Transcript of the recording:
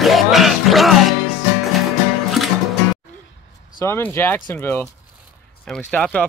So I'm in Jacksonville, and we stopped off.